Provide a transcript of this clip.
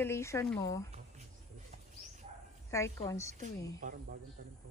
Relation mo, Thai cons to eh. Parang bagong tanim to.